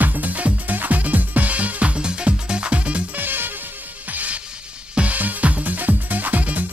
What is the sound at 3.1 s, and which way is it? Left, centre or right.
Music, right.